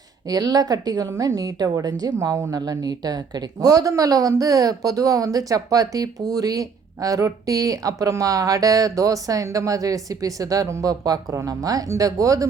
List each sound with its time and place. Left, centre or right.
0.3 s a woman's voice: right
2.6 s a woman's voice: right